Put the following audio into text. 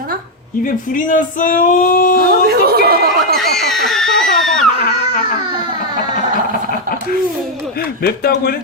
입에 불이 났어요. 어떡해. 맵다고.